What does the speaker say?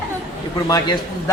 ఇప్పుడు మాకేస్తుంది.